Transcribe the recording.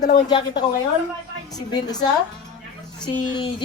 Dalawang jacket ako ngayon. Si Bill isa, si